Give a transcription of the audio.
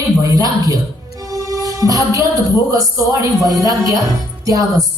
वैराग्य. भाग्यात भोग असतो आणि वैराग्यात त्याग असतो.